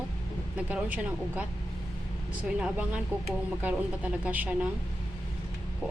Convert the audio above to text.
Nagkaroon siya ng ugat. So inaabangan ko kung magkaroon ba talaga siya ng.